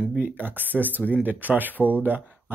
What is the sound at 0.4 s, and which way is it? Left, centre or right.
Speech, right.